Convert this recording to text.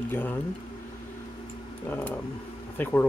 Gun. I think we're